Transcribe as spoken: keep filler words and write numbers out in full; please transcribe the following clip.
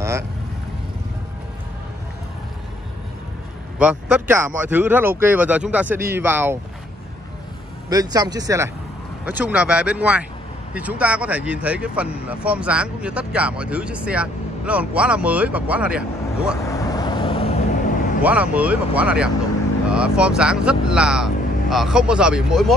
Đấy. Vâng, tất cả mọi thứ rất là ok. Và giờ chúng ta sẽ đi vào bên trong chiếc xe này. Nói chung là về bên ngoài thì chúng ta có thể nhìn thấy cái phần form dáng cũng như tất cả mọi thứ chiếc xe nó còn quá là mới và quá là đẹp, đúng không ạ? Quá là mới và quá là đẹp rồi. Đó, form dáng rất là à, không bao giờ bị mỗi mốt.